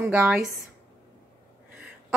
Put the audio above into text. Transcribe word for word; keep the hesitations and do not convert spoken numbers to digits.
Guys.